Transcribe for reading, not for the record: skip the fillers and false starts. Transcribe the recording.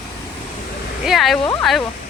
એ આવ્યો આવ્યો.